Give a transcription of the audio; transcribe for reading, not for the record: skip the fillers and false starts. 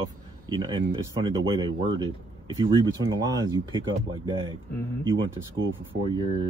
You know, and it's funny the way they word it. If you read between the lines, you pick up like, dang, you went to school for 4 years.